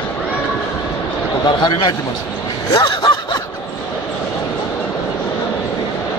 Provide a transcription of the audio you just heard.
Το καρχαρινάκι μας.